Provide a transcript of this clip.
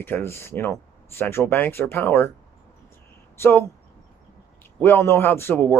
Because, you know, central banks are power. So, we all know how the Civil War